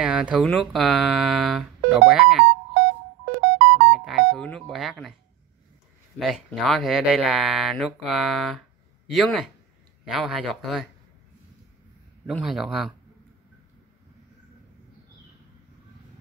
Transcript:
Thử nước độ pH nha. Cái chai thử nước pH này. Đây, nhỏ thì đây là nước giếng này, nhỏ vào hai giọt thôi. Đúng hai giọt không?